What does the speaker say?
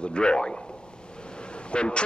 The drawing. When